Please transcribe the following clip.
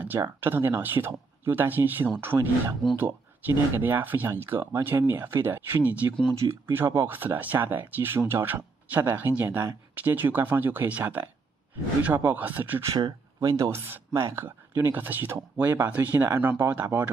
件，折腾电脑系统，又担心系统出问题影响工作。今天给大家分享一个完全免费的虚拟机工具 VirtualBox 的下载及使用教程。下载很简单，直接去官方就可以下载。VirtualBox 支持 Windows、Mac、Linux 系统。我也把最新的安装包打包。